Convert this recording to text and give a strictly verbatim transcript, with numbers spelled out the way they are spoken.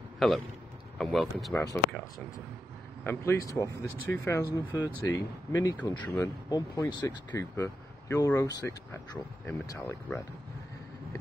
Hello and welcome to Mousehold Car Centre. I'm pleased to offer this two thousand thirteen Mini Countryman one point six Cooper Euro six petrol in metallic red. It